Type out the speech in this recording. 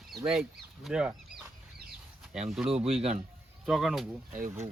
ભાઈ. દેવા. એમ થોડું ઊભું ગણ. ચોકન ઊભું. એ ઊભું.